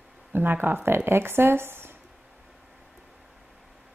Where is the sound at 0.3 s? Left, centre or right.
Right.